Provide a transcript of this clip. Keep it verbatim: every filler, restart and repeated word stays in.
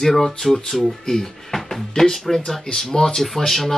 zero two two E. This printer is multifunctional.